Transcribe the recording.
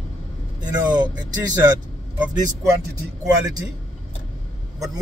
You know, a T-shirt of this quantity, quality, but.